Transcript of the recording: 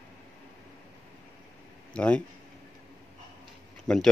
Đấy. Mình chơi.